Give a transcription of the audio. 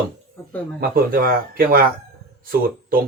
มาเพิ่มให้ มาเพิ่มแต่ว่าเพียงว่าสูตรตรง